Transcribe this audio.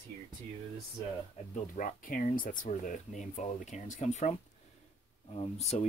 Here too. This is I build rock cairns. That's where the name Follow the Cairns comes from. So we